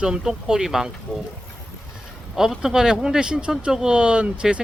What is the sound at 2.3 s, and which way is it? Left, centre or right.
Speech, centre.